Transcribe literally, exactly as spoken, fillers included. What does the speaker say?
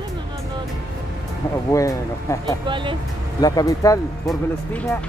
No, no, no. Bueno. ¿Y cuál es? La capital por Palestina.